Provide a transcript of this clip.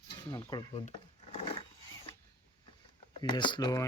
ನೋಡ್ಕೊಳ್ಬೋದು. ಇಲ್ಲಿ ಸ್ಲೋ.